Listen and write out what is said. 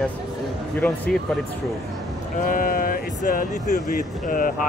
Yes, you don't see it, but it's true. It's a little bit high.